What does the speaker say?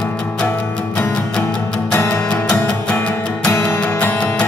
(no speech)